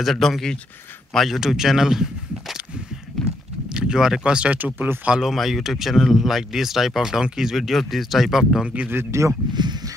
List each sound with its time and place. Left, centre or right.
0.0 s speech: centre
3.1 s horse: centre
3.7 s speech: centre
4.6 s speech: right
5.2 s speech: centre
8.6 s speech: right
9.1 s speech: right